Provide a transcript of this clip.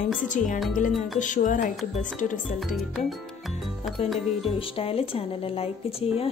Times ചെയ്യുകയാണെങ്കിൽ നിങ്ങൾക്ക് ഷുവറായിട്ട് best result കിട്ടും. അപ്പോൾ എന്റെ വീഡിയോ ഇഷ്ടമായാൽ ചാനൽ ലൈക്ക് ചെയ്യുക,